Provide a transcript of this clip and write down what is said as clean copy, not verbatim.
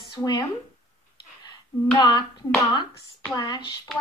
Swim. Knock, knock, splash, splash.